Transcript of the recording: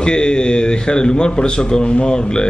Que dejar el humor, por eso con humor.